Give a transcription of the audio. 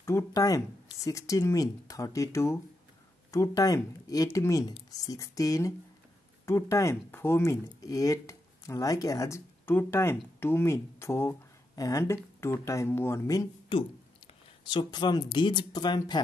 2 times 16 mean 32, 2 times 8 mean 16, 2 times 4 mean 8, like as 2 times 2 mean 4 and 2 times 1 mean 2. So from these prime